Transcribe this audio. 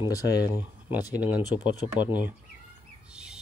Ke saya nih, masih dengan support-supportnya.